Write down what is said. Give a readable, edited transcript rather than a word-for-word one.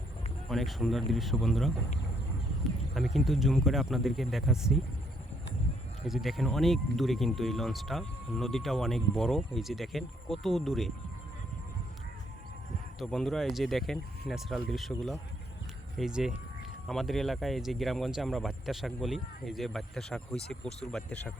অনেক সুন্দর দৃশ্য বন্ধুরা। আমি কিন্তু জুম করে আপনাদেরকে দেখাচ্ছি। এই যে দেখেন অনেক দূরে কিন্তু এই লঞ্চটা, নদীটাও অনেক বড়। এই যে দেখেন কত দূরে। তো বন্ধুরা এই যে দেখেন ন্যাচারাল দৃশ্যগুলো। এই যে আমাদের এলাকায় এই যে গ্রামগঞ্জে আমরা বাত্তা শাক বলি, এই যে বাত্তা শাক হয়েছে, প্রচুর বাত্তা শাক।